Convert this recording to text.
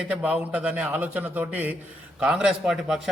అయితే బాగుంటుందనే ఆలోచనతోటి కాంగ్రెస్ పార్టీ పక్ష.